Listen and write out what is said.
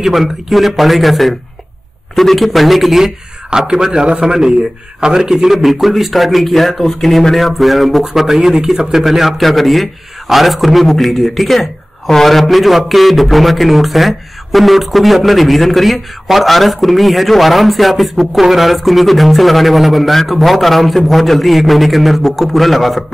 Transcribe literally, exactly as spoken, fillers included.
बनता है कि उन्हें पढ़े कैसे। तो देखिए, पढ़ने के लिए आपके पास ज्यादा समय नहीं है। अगर किसी ने बिल्कुल भी स्टार्ट नहीं किया है तो उसके लिए मैंने आप बुक्स बताई है। देखिए, सबसे पहले आप क्या करिए, R S Kurmi book लीजिए, ठीक है, और अपने जो आपके डिप्लोमा के नोट्स हैं उन नोट्स को भी अपना रिवीजन करिए। और आर एस कुर्मी है जो आराम से आप इस बुक को, अगर आर एस कुर्मी को ढंग से लगाने वाला बंदा है तो बहुत आराम से बहुत जल्दी एक महीने के अंदर इस बुक को पूरा लगा सकता है।